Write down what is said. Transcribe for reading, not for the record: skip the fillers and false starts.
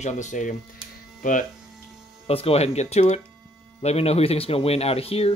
On the stadium. But let's go ahead and get to it. Let me know who you think is going to win out of here.